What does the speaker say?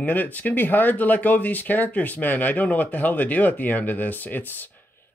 It's gonna be hard to let go of these characters, man. I don't know what the hell to do at the end of this. It's